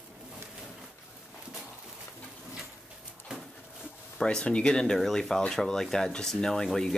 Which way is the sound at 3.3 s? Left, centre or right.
Centre.